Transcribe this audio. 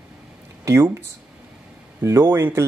Tubes, low ankle.